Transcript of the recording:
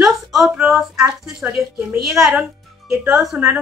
Los otros accesorios que me llegaron, que todos sonaron.